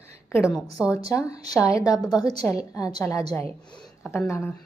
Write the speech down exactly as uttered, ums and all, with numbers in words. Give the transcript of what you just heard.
കിടന്നു. സോച്ച ഷായദ് അബ് വഹ് ചൽ ചലാ ജായ്. അപ്പം എന്താണ്?